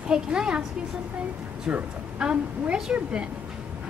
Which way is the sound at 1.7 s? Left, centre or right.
Right.